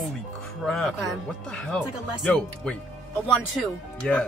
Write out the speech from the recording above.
Holy crap, yo, what the hell? It's like a lesson. Yo, wait. A 1-2. Yeah.